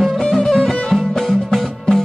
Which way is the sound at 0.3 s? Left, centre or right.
Centre.